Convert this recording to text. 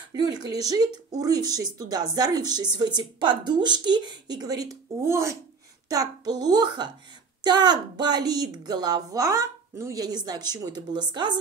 Лёлька лежит, урывшись туда, зарывшись в эти подушки, и говорит: ой, так плохо, так болит голова. Ну, я не знаю, к чему это было сказано.